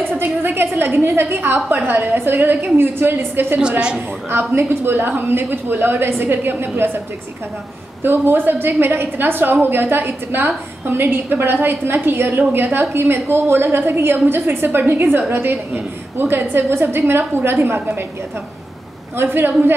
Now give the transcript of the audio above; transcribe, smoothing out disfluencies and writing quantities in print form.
Subject ऐसा था कि ऐसा लग ही नहीं था कि आप पढ़ा रहे हो, ऐसा लग रहा था कि म्यूचुअल डिस्कशन हो रहा है, आपने कुछ बोला, हमने कुछ बोला और ऐसे करके हमने पूरा सब्जेक्ट सीखा था। तो वो सब्जेक्ट मेरा इतना स्ट्रांग हो गया था, इतना हमने डीप पे पढ़ा था, इतना क्लियर हो गया था कि मेरे को वो लग रहा था कि ये अब मुझे फिर से पढ़ने की ज़रूरत ही नहीं है। वो कंसेप्ट, वो सब्जेक्ट मेरा पूरा दिमाग में बैठ गया था। और फिर अब मुझे